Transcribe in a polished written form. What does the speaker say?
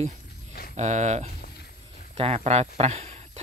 ការប្រើប្រាស់។